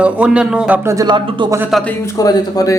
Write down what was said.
অন্যান্য আপনার যে লাড্ডু টোপ আছে তাতে ইউজ করা যেতে পারে।